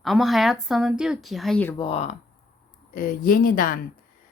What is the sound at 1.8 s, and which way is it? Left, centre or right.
Speech, left.